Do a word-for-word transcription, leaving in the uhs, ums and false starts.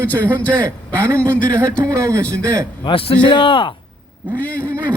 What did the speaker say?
현재 많은 분들이 활동을 하고 계신데 맞습니다. 우리의 힘을.